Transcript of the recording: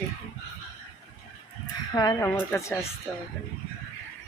আর আমার কাছে আসতে হবে না।